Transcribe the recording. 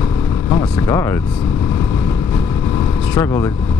Honest to God, it's struggle to